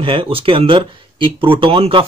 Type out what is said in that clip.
है उसके अंदर एक प्रोटॉन का